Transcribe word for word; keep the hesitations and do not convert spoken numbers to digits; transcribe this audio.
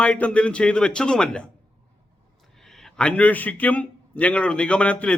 എന്തെങ്കിലും ചെയ്തു വെച്ചതുമല്ല. അന്വേഷിക്കും, ഞങ്ങളൊരു നിഗമനത്തിൽ.